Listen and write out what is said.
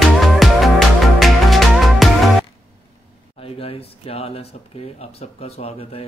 Hi guys, क्या हाल है सबके। आप सबका स्वागत है।